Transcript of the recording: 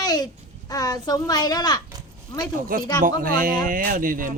สมวัยแล้วล่ะ ไม่ถูกสีดำก็พอแล้ว นี่